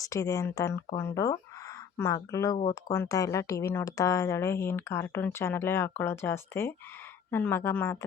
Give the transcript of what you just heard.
ಇದೆ ಅಂತ ಅಂದ್ಕೊಂಡು. ಮಗಳು ಓದ್ಕೊತಾ ಇಲ್ಲ, TV ನೋಡ್ತಾ ಇದ್ದಾಳೆ. ಏನು ಕಾರ್ಟೂನ್ ಚಾನಲೇ ಹಾಕೊಳ್ಳೋದು ಜಾಸ್ತಿ. ನನ್ನ ಮಗ ಮಾತ್ರ.